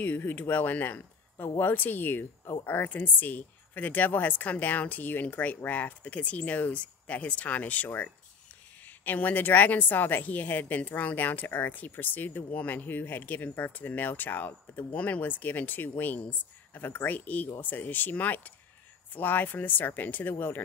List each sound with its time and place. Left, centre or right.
0.0 s a woman's voice: left